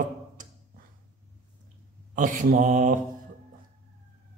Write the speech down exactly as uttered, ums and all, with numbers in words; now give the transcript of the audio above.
أصناف.